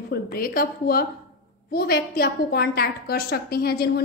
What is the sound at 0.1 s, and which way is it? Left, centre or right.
A woman's voice, left.